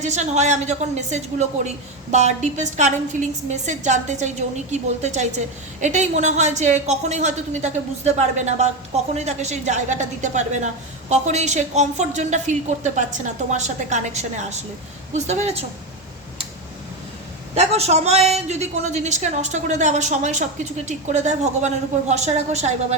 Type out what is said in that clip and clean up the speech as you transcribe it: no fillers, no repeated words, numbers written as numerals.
হয় আমি যখন মেসেজগুলো করি বা deepest current feelings message জানতে চাই যে উনি কী বলতে চাইছে, এটাই মনে হয় যে কখনোই হয়তো তুমি তাকে বুঝতে পারবে না বা কখনোই তাকে সেই জায়গাটা দিতে পারবে না, কখনোই সে কমফোর্ট জোনটা ফিল করতে পারছে না তোমার সাথে কানেকশনে আসলে। বুঝতে পেরেছো? দেখো, সময় যদি কোনো জিনিসকে নষ্ট করে দেয়, আবার সময় সব কিছুকে ঠিক করে দেয়। ভগবানের উপর ভরসা রাখো, সাই বাবার।